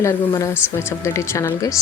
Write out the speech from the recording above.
ಎಲ್ಲರಿಗೂ ಮನಸ್ voice of the day ಚಾನಲ್ಗೆ.